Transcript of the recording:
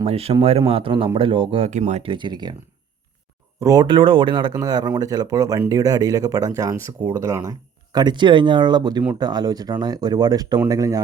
മനുഷ്യന്മാർ മാത്രം നമ്മുടെ ലോകമാക്കി മാറ്റി വെച്ചിരിക്കുകയാണ്. റോട്ടിലൂടെ ഓടി നടക്കുന്ന കാരണം കൊണ്ട് ചിലപ്പോൾ വണ്ടിയുടെ അടിയിലൊക്കെ പെടാൻ ചാൻസ് കൂടുതലാണ്. കടിച്ചു കഴിഞ്ഞാലുള്ള ബുദ്ധിമുട്ട് ആലോചിച്ചിട്ടാണ് ഒരുപാട് ഇഷ്ടമുണ്ടെങ്കിലും ഞാൻ.